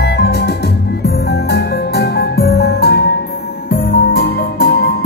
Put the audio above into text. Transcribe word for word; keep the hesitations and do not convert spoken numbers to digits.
(no speech)